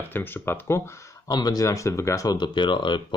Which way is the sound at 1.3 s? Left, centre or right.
Left.